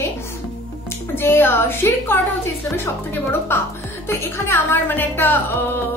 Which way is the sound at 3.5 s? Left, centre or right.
Left.